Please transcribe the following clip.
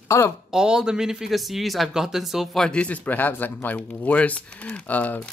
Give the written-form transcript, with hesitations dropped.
Out of all the minifigure series I've gotten so far, this is perhaps like my worst